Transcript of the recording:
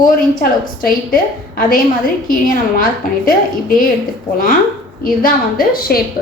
4 inch அளவுக்கு straight, அதே மாதிரி கீழே நம்ம மார்க் பண்ணிவிட்டு இப்படியே எடுத்துகிட்டு போகலாம். இதுதான் வந்து ஷேப்பு.